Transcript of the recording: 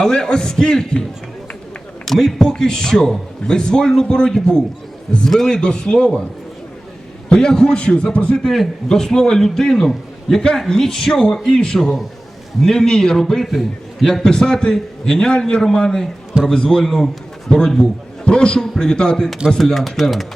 Але оскільки ми поки що визвольну боротьбу звели до слова, то я хочу запросити до слова людину, яка нічого іншого не вміє робити, як писати геніальні романи про визвольну боротьбу. Прошу привітати Василя Шкляра.